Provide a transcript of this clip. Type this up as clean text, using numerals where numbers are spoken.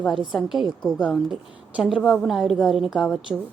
వారి సంఖ్య ఎక్కువగా ఉంది. చంద్రబాబు నాయుడు గారిని కావచ్చు.